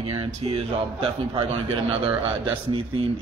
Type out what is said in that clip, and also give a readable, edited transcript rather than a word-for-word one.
Guarantee is y'all definitely probably gonna get another Destiny themed.